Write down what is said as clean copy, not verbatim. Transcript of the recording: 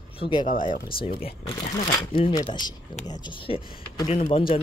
두 개가 와요. 그래서 요게 하나가 1m씩. 요게 아주 수예. 우리는 먼저.